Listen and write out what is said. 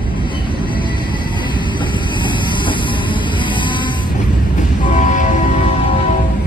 (no speech)